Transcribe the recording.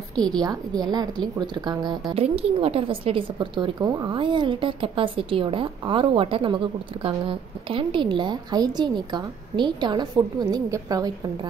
Cafeteria இது எல்லா இடத்துலையும் கொடுத்துருக்காங்க. ட்ரிங்கிங் வாட்டர் ஃபெசிலிட்டிஸை பொறுத்த வரைக்கும் 1000 லிட்டர் கெப்பாசிட்டியோட RO water நமக்கு கொடுத்துருக்காங்க. கேன்டீனில் ஹைஜீனிக்காக நீட்டான ஃபுட் வந்து இங்கே ப்ரொவைட் பண்ணுறாங்க.